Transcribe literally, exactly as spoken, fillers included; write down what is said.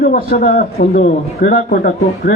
ವರ್ಷದ ಒಂದು ಕ್ರೀಡಾಕೂಟಕ್ಕೂ.